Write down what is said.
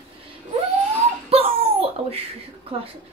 I wish class.